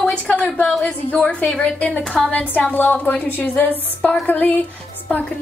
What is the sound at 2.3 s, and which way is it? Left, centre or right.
A woman's voice, left.